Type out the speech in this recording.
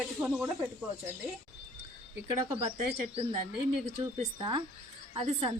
పెట్టుకొని కూడా పెట్టుకోవచ్చండి. ఇక్కడ ఒక బత్తాయి చెట్టు ఉందండి, మీకు చూపిస్తా. అది.